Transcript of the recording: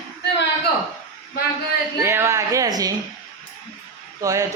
તે વાગો વાગો એટલે. 2 વાગ્યા છે તો એ.